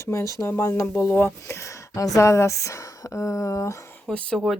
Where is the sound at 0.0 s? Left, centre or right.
Left.